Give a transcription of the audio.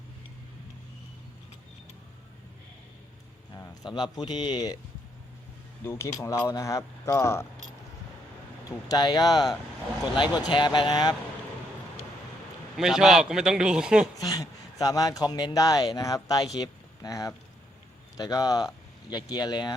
สำหรับผู้ที่ดูคลิปของเรานะครับ ก็ถูกใจก็กดไลค์กดแชร์ไปนะครับ ไม่ชอบก็ไม่ต้องดู สามารถคอมเมนต์ได้นะครับ ใต้คลิปนะครับ แต่ก็อย่าเกลียนเลยนะ